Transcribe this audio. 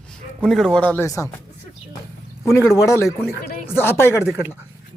कुणीकडे वडालय सांग, कुणीकडे वडालय, कुणीकडे? आपाईकडे तिकडला.